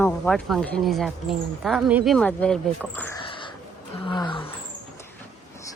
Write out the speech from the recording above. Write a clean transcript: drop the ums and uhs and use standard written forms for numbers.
What function is happening ಅಂತ. May be ಮದುವೆ ಇರಬೇಕು.